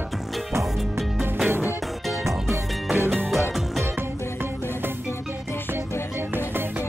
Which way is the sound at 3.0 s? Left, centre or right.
Right.